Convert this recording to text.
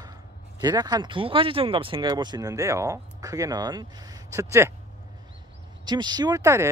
대략 한 두 가지 정도 한번 생각해 볼 수 있는데요. 크게는 첫째, 지금 10월 달에